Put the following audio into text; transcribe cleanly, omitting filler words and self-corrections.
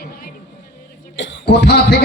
কোথা থেকে?